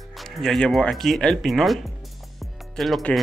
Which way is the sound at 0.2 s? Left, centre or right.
Centre.